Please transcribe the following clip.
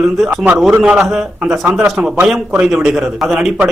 சுமார் ஒரு நாளாக அந்த சந்திராஷ்டம பயம் குறைந்து விடுகிறது. அதன் அடிப்படையில்.